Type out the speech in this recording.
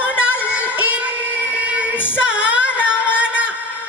Insana wa.